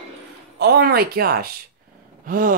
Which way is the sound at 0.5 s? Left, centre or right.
Right.